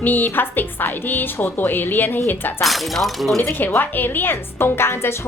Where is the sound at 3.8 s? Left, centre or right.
Left.